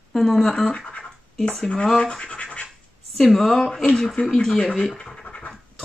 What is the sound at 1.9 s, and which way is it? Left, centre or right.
Speech, left.